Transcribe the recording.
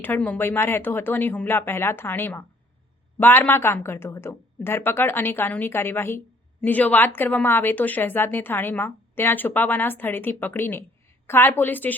હેઠળ મુંબઈમાં રહેતો હતો અને હુમલા પહેલા થાણેમાં બારમાં કામ કરતો હતો. ધરપકડ અને કાનૂની કાર્યવાહીની જો વાત કરવામાં આવે તો શહેઝાદને થાણેમાં તેના છુપાવાના સ્થળેથી પકડીને ખાર પોલીસ સ્ટેશન.